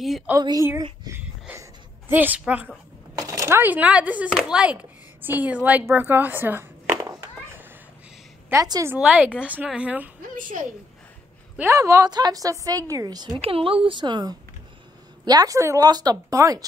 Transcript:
He's over here. This Bronco. No, he's not. This is his leg. See, his leg broke off, so. That's his leg. That's not him. Let me show you. We have all types of figures. We can lose some. We actually lost a bunch.